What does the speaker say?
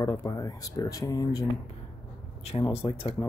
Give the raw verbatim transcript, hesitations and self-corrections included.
Brought up by Spare Change and channels like Techno.